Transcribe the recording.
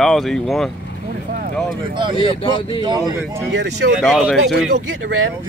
Dogs eat one. 25. Dogs ate two. Yeah, dogs ate two. Yeah, the show Dogs ate two. We go get the rabbit.